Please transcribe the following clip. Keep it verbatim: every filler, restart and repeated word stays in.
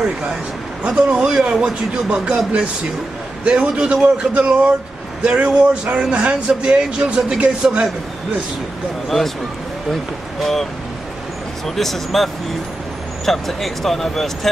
Guys, I don't know who you are, what you do, but God bless you. They who do the work of the Lord, their rewards are in the hands of the angels at the gates of heaven. Bless you. God bless you. Thank you. Um, so this is Matthew chapter eight, starting at verse ten.